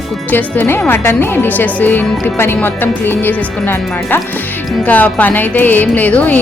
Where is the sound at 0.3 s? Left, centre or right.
Left.